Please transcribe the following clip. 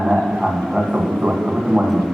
และฟังพระสงฆ์สวดพระพุทธมนต์